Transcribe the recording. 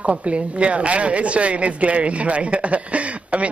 Complain. Yeah, I know, it's showing, it's glaring, right? I mean,